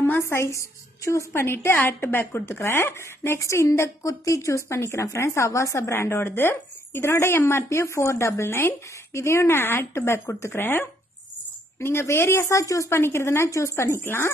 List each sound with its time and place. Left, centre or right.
0.2 s a woman's voice: left
14.0 s a woman's voice: left